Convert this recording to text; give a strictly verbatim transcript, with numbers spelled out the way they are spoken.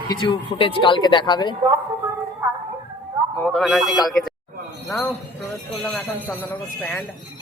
কিছু ফুটেজ কালকে দেখাবে মমতা ব্যানার্জি কালকে। নাও প্রবেশ করলাম এখন চন্দননগর স্ট্যান্ড।